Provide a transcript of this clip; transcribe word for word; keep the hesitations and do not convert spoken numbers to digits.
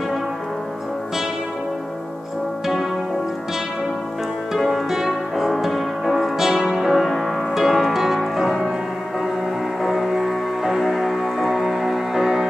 (no speech)